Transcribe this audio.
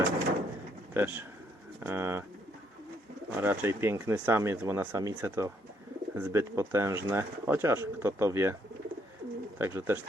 Też raczej piękny samiec, bo na samicę to zbyt potężne, chociaż kto to wie. Także też.